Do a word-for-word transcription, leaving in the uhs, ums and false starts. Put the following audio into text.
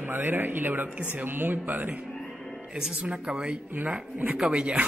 Madera y la verdad que se ve muy padre. Esa es una cabella, una, una cabella,